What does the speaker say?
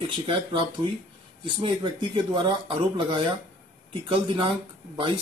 एक शिकायत प्राप्त हुई, जिसमें एक व्यक्ति के द्वारा आरोप लगाया कि कल दिनांक 22।